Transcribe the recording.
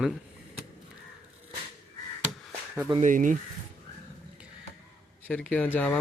അപ്പം എന്താ ഇനി ശരിക്കും ജാവ.